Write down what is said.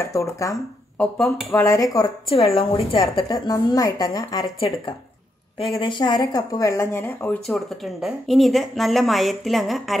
ചേർത്ത് കൊടുക്കാം. ഒപ്പം വളരെ കുറച്ച് വെള്ളം കൂടി ചേർത്തിട്ട് നന്നായിട്ടങ്ങ് അരച്ചെടുക്കാം. ഏകദേശം അര കപ്പ് വെള്ളം ഞാൻ ഒഴിച്ചു കൊടുത്തിട്ടുണ്ട്. ഇനി ഇത് നല്ല മയത്തിലങ്ങ്.